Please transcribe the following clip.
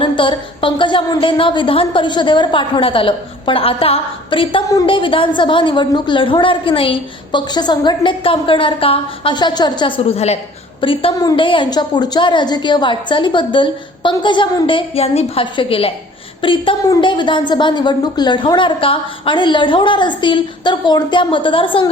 नंतर पंकजा मुंडेंना विधान परिषदेवर पाठवण्यात आलं. पण आता प्रीतम मुंडे विधानसभा निवडणूक लढवणार की नाही, पक्ष संघटनेत काम करणार का, अशा चर्चा सुरू झाल्यात. प्रीतम मुंडे यांच्या पुढच्या राजकीय वाटचालीबद्दल पंकजा मुंडे यांनी भाष्य केलंय. प्रीतम मुंडे विधानसभा निवडणूक लढवणार का आणि लढवणार असतील तर कोणत्या मतदारसंघात?